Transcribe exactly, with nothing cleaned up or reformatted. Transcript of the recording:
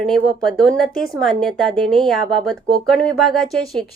व पदोन्नतीस मान्यता देणे याबाबत कोकण विभागाचे शिक्षण.